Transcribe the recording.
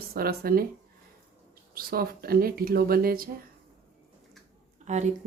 સરસ અને સોફ્ટ અને ઢીલો બને છે. આ રીતના.